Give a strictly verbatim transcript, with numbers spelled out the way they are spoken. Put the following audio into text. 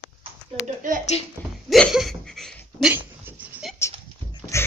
No, don't do it.